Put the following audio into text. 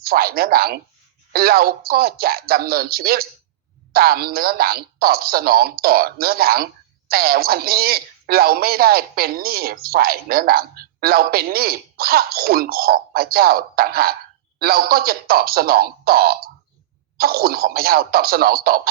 ฝ่ายเนื้อหนัง เราก็จะดำเนินชีวิต ตามเนื้อหนังตอบสนองต่อเนื้อหนัง แต่วันนี้เราไม่ได้เป็นหนี้ฝ่ายเนื้อหนัง เราเป็นหนี้พระคุณของพระเจ้าต่างหากเราก็จะตอบสนองต่อ พระคุณของพระเจ้าตอบสนองต่อ